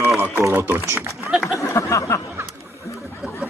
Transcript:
Kolotoč.